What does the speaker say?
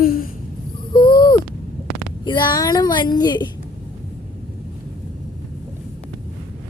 ഇതാണ് മഞ്ഞ്.